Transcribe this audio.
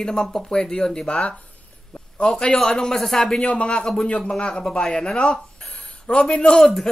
Naman po pwede yun, di ba? O kayo, anong masasabi nyo mga kabunyog, mga kababayan, ano? Robin Hood!